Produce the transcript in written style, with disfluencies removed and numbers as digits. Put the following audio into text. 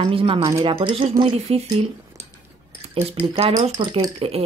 Misma manera. Por eso es muy difícil explicaros, porque